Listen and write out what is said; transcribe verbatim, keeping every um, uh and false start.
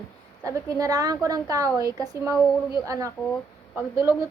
Sabi ko, hinarangan ko ng kahoy kasi mahuhulog yung anak ko. Pag tulog na.